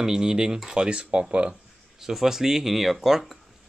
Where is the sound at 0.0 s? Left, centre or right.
Centre.